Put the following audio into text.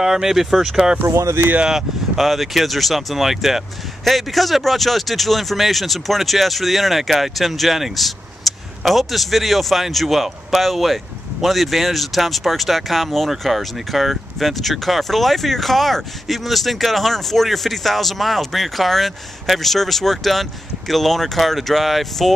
Car, maybe first car for one of the kids or something like that. Hey, because I brought you all this digital information, it's important that you ask for the internet guy, Tim Jennings. I hope this video finds you well. By the way, one of the advantages of TomSparks.com loaner cars and the car event that your car for the life of your car. Even when this thing got 140 or 50,000 miles, bring your car in, have your service work done, get a loaner car to drive for.